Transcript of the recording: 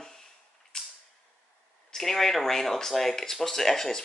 It's getting ready to rain, it looks like. It's supposed to, actually, it's